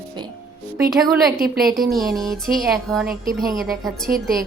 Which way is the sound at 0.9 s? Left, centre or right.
Centre.